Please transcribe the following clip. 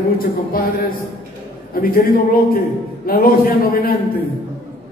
Mucho, compadres, a mi querido bloque, la Logia Novenante.